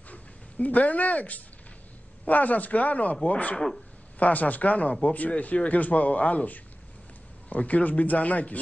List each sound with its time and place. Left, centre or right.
0.1 s a sound: left
2.2 s speech: left
3.5 s speech: centre
4.2 s speech: left